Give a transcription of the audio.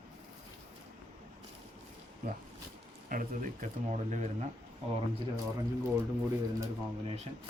അടുത്തത് ഇക്കത്ത് മോഡലിൽ വരുന്ന ഓറഞ്ചും ഗോൾഡും കൂടി വരുന്ന ഒരു കോമ്പിനേഷൻ.